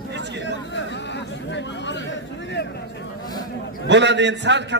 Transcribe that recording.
Bo'ladi endi sal.